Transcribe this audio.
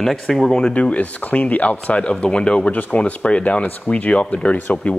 The next thing we're going to do is clean the outside of the window. We're just going to spray it down and squeegee off the dirty soapy